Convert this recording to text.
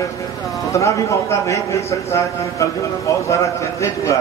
उतना भी मौका नहीं मिल सकता है क्योंकि कलयुग में बहुत सारा चेंजेज हुआ।